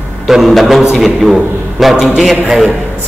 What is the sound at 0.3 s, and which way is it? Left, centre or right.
A man's voice, centre.